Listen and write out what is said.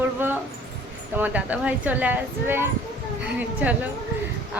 করবো, তোমার দাদাভাই চলে আসবে। চলো।